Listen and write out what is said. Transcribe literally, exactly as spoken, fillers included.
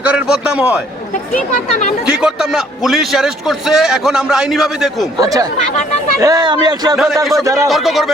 সরকারের বদনাম হয়। কি করতাম আমরা? কি করতাম না, পুলিশ অ্যারেস্ট করছে, এখন আমরা আইনিভাবে দেখুন। আচ্ছা, এ আমি একটা কথা কই, না, না, এসব দাঁড়াও। তর্ক করবেন।